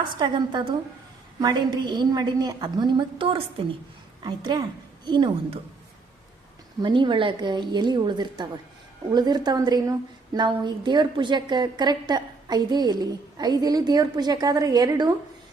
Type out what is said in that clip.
Fast ಆಗಂಥದ್ದು ಮಾಡೇನ್ರಿ. ಏನು ಮಾಡೀನಿ ಅದನ್ನೂ ನಿಮಗೆ ತೋರಿಸ್ತೀನಿ, ಆಯ್ತ್ರಾ? ಇನ್ನೂ ಒಂದು, ಮನೆ ಒಳಗೆ ಎಲೆ ಉಳ್ದಿರ್ತಾವೆ. ಉಳ್ದಿರ್ತಾವಂದ್ರೆ ಏನು, ನಾವು ಈಗ ದೇವ್ರ ಪೂಜೆಗೆ ಕರೆಕ್ಟ್ ಐದೇ ಎಲೆ, 5 ಎಲೆ ದೇವ್ರ ಪೂಜೆಗಾದ್ರೆ 2.